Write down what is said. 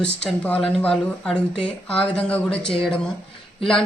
చనిపోవాలని వాళ్ళు అడిగితే ఆ విధంగా కూడా చేయడము. ఇలాంటి.